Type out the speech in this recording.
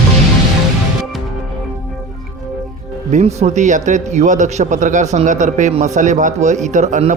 भीमस्मृती यात्रेत युवा दक्ष पत्रकार संघातर्फे मसाले भात व इतर अन्न.